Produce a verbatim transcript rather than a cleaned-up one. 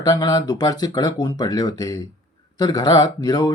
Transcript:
पटांगणात दुपारचे कडक ऊन पडले होते, तर घरात नीरव.